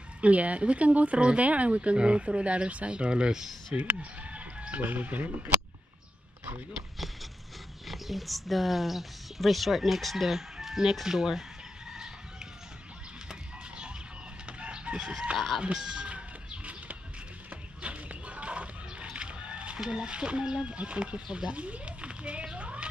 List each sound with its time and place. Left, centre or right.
0.2 s speech: right; by 3.4 s centre
3.9 s chicken: right
7.9 s speech: centre
13.3 s bird: right
14.4 s chicken: right
15.3 s speech: centre
15.6 s music: right
17.8 s a sound: right
19.8 s speech: right